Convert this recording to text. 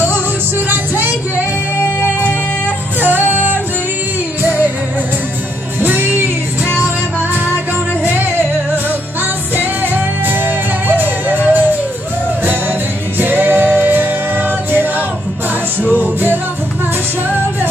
Oh, should I take it or leave it? Please, how am I gonna help myself? That angel, get off of my shoulder. Get off of my shoulder.